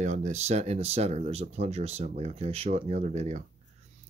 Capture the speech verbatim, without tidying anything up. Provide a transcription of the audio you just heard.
On the set in the center, there's a plunger assembly. Okay, I show it in the other video.